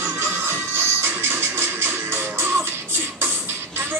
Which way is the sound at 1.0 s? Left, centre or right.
Right.